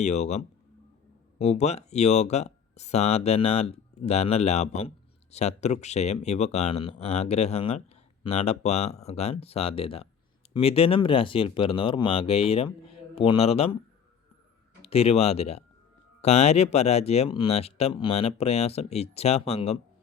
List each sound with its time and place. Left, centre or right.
0.0 s speech: left
14.8 s speech: left